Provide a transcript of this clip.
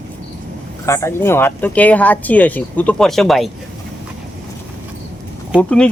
ખાટાજીની વાત તો કેવી સાચી હશે, શીખવું તો પડશે બાઈક, ખોટું નહીં.